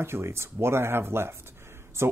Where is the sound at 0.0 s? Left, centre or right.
Right.